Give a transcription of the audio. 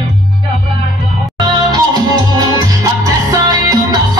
Até saiu da.